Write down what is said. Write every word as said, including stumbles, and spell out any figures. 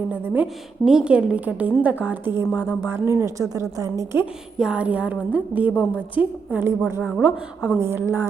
அப்படின்னதுமே, நீ கேள்வி கேட்ட இந்த கார்த்திகை மாதம் பரணி நட்சத்திரத்தை அன்னைக்கு யார் யார் வந்து தீபம் வச்சு வழிபடுறாங்களோ அவங்க எல்லா.